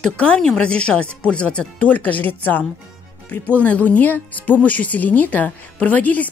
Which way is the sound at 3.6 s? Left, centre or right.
Left.